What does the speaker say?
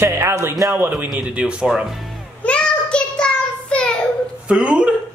Okay, Adley, now what do we need to do for him? Now get them food. Food?